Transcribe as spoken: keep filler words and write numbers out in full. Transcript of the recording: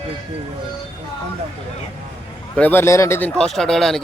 ఇక్కడ ఎవరు లేరండి దీని కాస్ట్ అడగడానికి.